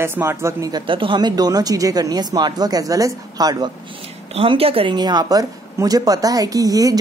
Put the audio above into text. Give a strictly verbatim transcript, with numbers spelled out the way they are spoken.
Smart work नहीं करता। तो हमें दोनों चीजें करनी है, smart work as well as hard work. तो हम क्या करेंगे यहाँ पर, मुझे पता है कि ये।